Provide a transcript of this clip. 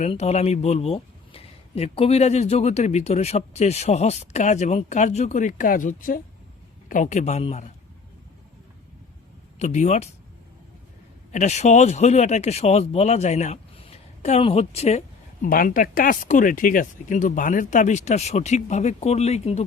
তাহলে আমি বলবো যে কবিরাজের জগতের ভিতরে সবচেয়ে সহজ কাজ এবং কার্যকরী কাজ হচ্ছে কাউকে বান মারা। তো ভিউয়ার্স, এটা সহজ হলেও এটাকে সহজ বলা যায় না, কারণ হচ্ছে বানটা কাজ করে ঠিক আছে, কিন্তু বানের তাবিজটা সঠিকভাবে করলেই কিন্তু।